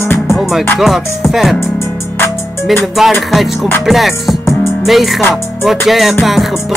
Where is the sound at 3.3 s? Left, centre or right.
Centre.